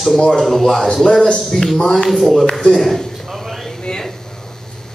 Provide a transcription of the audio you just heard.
The marginalized. Let us be mindful of them. Amen.